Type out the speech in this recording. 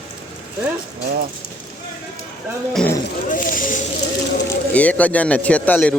1046.